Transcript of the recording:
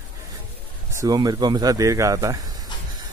शुभम मेरे को हमेशा देर कराता है।